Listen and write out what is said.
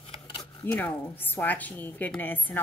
You know, swatchy goodness and